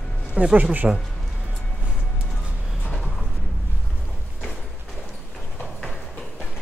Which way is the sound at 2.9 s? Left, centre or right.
Centre.